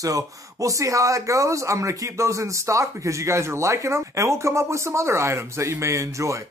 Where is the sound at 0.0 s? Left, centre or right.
Right.